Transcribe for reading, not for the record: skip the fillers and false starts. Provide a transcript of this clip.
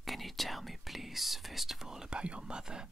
Can you tell me, please, first of all, about your mother?